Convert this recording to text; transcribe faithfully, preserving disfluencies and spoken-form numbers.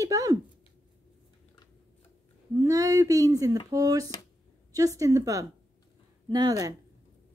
Bum. No beans in the pores, just in the bum. Now then,